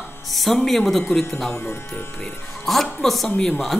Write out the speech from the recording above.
ಸಂಯಮದ ಕುರಿತು ನಾವು ನೋಡ್ತೇವೆ ಪ್ರಿಯರೇ. ಆತ್ಮ ಸಂಯಮ.